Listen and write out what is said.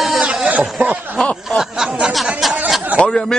Obviamente.